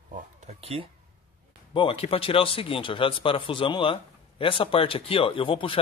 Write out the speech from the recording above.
Ó, tá aqui. Bom, aqui para tirar o seguinte, ó, já desparafusamos lá. Essa parte aqui, ó, eu vou puxar.